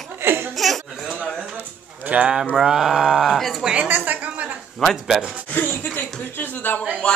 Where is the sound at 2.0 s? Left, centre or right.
Right.